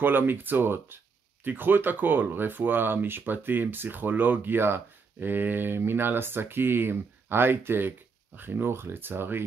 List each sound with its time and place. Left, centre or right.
0.0 s speech: right